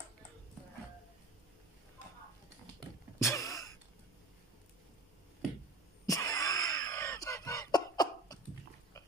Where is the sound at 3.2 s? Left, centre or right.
Centre.